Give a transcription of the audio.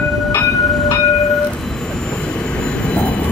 (no speech)